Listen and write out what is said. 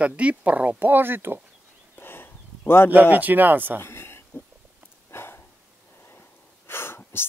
Di proposito. Guarda, la vicinanza.